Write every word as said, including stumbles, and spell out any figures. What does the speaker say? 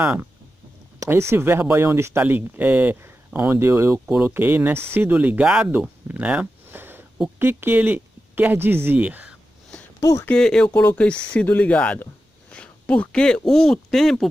Esse verbo aí onde está é, onde eu, eu coloquei, né, sido ligado, né? O que que ele quer dizer? Por que eu coloquei sido ligado? Porque o tempo